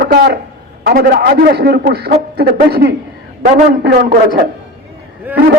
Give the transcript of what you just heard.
সরকার আমাদের আদিবাসীদের উপর সবচেয়ে বেশি দমন পীড়ন করেছেন।